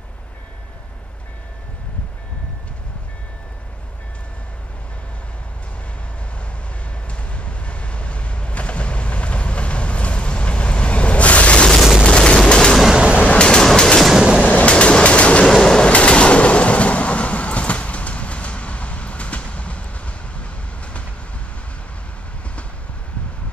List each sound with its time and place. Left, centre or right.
7.1 s train: left
12.0 s a sound: centre
12.4 s gunshot: centre
12.9 s a sound: right
13.2 s a sound: left
13.7 s train: centre
14.4 s train: left
15.4 s train: centre
15.9 s train: left